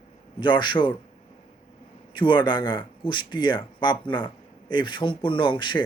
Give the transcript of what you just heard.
যশোর, চুয়াডাঙ্গা, কুষ্টিয়া, পাবনা এই সম্পূর্ণ অংশে।